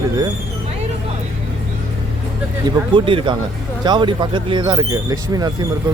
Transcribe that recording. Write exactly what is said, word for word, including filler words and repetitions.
இது இப்போ பூட்டியிருக்காங்க. சாவடி பக்கத்துலேயே தான் இருக்குது லட்சுமி நரசிம்மர் கோவில்.